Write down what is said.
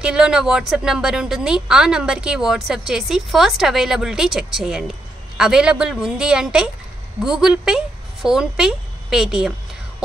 టైటిల్లో నా WhatsApp number ఉంటుంది. ఆ నంబర్కి వాట్సాప్ చేసి first availability check చేయండి. అవైలబుల్ ఉంది అంటే గూగుల్ పే, ఫోన్పే, పేటిఎం.